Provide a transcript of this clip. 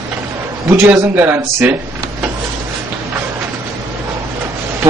Bu cihazın garantisi.